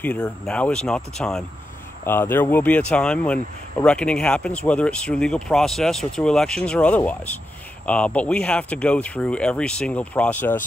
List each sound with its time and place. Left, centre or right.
0.0 s speech: centre